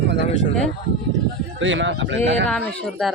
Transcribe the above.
हे रामेश्वर दारा.